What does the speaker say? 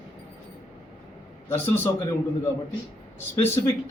దర్శన సౌకర్యం ఉంటుంది కాబట్టి స్పెసిఫిక్.